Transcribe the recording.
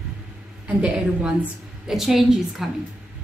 And the Eight of Wands, the change is coming.